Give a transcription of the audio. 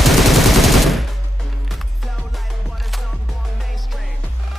Flow like water, so I'm going mainstream.